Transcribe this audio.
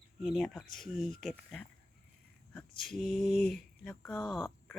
เนี่ยผักชีเก็บแล้ว ผักชีแล้วก็ก